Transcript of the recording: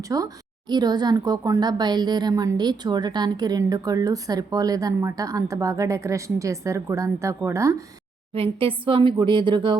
ఈరోజు అనుకోకుండా బయలుదేరామండి. చూడటానికి రెండు కళ్ళు సరిపోలేదన్నమాట. అంత బాగా డెకరేషన్ చేశారు గుడంతా కూడా. వెంకటేశ్వర స్వామి గుడి ఎదురుగా.